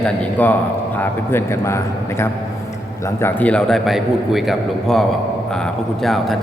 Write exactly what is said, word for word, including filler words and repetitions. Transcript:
อาจารย์หญิงก็พาเพื่อนๆกันมานะครับ หลังจากที่เราได้ไปพูดคุยกับหลวงพ่ออาพระคุณเจ้าท่าน